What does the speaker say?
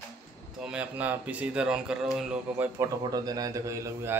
तो मैं अपना पीसी इधर ऑन कर रहा हूँ, इन लोगों को भाई फोटो देना है। देखो ये लोग भी।